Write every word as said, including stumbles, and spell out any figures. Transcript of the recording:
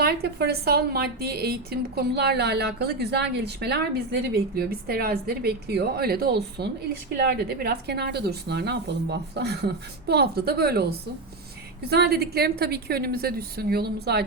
Özellikle parasal, maddi, eğitim, bu konularla alakalı güzel gelişmeler bizleri bekliyor. Biz terazileri bekliyor. Öyle de olsun. İlişkilerde de biraz kenarda dursunlar. Ne yapalım bu hafta? Bu hafta da böyle olsun. Güzel dediklerim tabii ki önümüze düşsün. Yolumuzu.